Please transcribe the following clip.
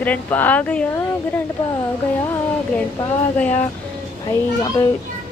Grandpa आ गया, grandpa आ गया, grandpa आ गया। भाई यहाँ पे।